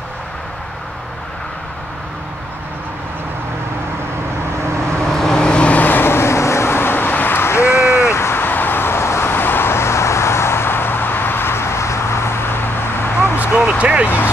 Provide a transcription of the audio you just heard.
I was going to tell you